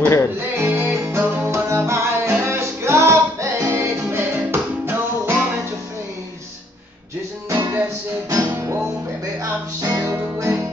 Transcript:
Weird. Late from one of my escapades, man. No woman to face. Just a note that said, oh baby, I've sailed away.